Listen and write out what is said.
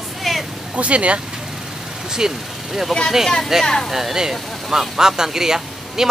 Kusin ya. Kusin. Oh iya bagus nih. Dek, nih, maaf, maaf tangan kiri ya. Ini.